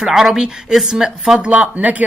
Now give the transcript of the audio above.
العربي اسم فضلة نكرة.